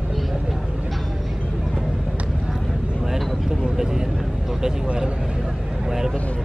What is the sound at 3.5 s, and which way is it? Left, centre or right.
Vehicle, right.